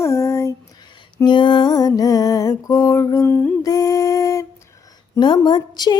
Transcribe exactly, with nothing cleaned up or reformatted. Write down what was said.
ஞான கொழுந்தே நமச்சி.